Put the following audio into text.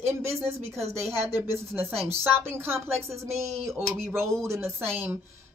In business because they had their business in the same shopping complex as me, or we rolled in the same